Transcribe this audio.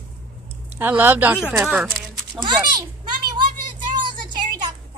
I love Dr. Pepper. Mommy, what if there was a cherry Dr.